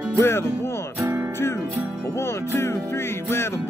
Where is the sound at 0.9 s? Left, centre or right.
Right.